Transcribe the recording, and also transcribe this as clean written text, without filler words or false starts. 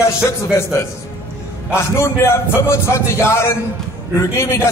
Schützenfestes. Nach nunmehr 25 Jahren übergebe ich das